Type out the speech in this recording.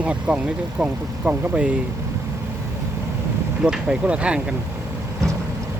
ฮอดกล้องนี่ กล้องก็ไป รถไปคนละทางกัน